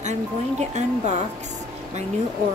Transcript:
I'm going to unbox my new